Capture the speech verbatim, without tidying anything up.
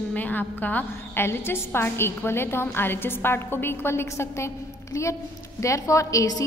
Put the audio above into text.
में आपका L H S part equal है तो हम R H S part को भी इक्वल लिख सकते हैं। Clear? Therefore A C.